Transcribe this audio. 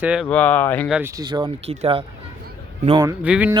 বা hanger station, কিতা, নুন বিভিন্ন।